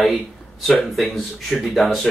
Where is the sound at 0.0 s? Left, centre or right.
Centre.